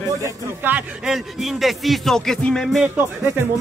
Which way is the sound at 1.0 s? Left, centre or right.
Centre.